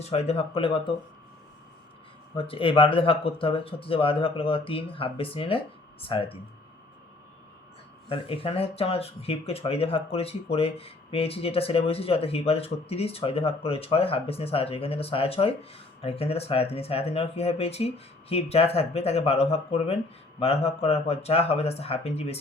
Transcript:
6 দিয়ে ভাগ করলে কত হচ্ছে? এই 12 দিয়ে ভাগ করতে হবে। 36-এ 12 দিয়ে ভাগ করলে কত? 3। হাফ বেশি নিলে 3.5। তাহলে এখানে হচ্ছে আমার হিপকে 6 দিয়ে ভাগ করেছি, করে পেয়েছি যেটা সেটা বলেছি যে অর্থাৎ হিপ আছে 36, 6 দিয়ে ভাগ করে 6, হাফ বেশি নিলে 6.5। এখানে যেটা 6.5 আর এখানে যেটা 3.5। 3.5 আবার কীভাবে পেয়েছি? হিপ যা থাকবে তাকে 12 ভাগ করবেন, 12 ভাগ করার পর যা হবে তার হাফ ইঞ্চি বেশি।